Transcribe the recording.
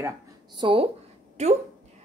So to